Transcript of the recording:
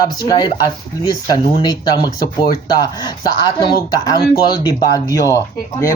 Subscribe at least kanunay tang magsuporta sa atong ka-Uncle di Baguio. Di